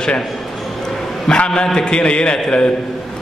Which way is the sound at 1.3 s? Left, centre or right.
Left.